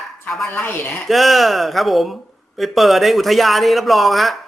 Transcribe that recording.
ชาวบ้านไร่นะฮะ เจอครับผม ไปเปิดในอุทยานนี่รับรองฮะ